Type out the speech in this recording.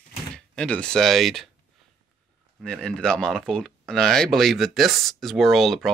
Into the side, and then into that manifold. And I believe that this is where all the